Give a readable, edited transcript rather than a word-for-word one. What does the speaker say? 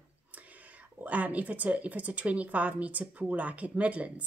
If it's a 25-meter pool like at Midlands.